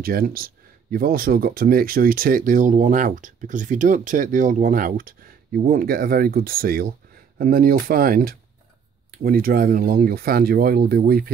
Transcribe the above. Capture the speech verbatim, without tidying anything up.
Gents, you've also got to make sure you take the old one out, because if you don't take the old one out, you won't get a very good seal, and then you'll find when you're driving along, you'll find your oil will be weeping.